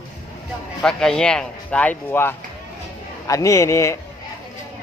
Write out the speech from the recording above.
ผักกะแยงสายบัว อันนี้นี่